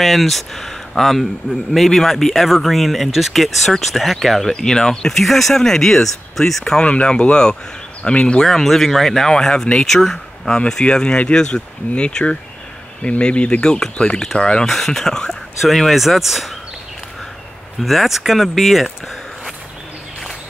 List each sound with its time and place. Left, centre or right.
0.0 s speech: centre
4.5 s speech: centre
6.8 s speech: left
8.4 s speech: centre; by 13.7 s left
13.7 s speech: centre
14.7 s speech: centre
15.6 s speech: centre
17.7 s speech: centre